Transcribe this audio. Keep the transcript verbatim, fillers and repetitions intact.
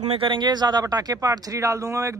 में करेंगे ज्यादा पटाखे, पार्ट थ्री डाल दूंगा मैं।